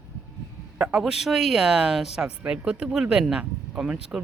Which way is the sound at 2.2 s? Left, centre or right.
Right.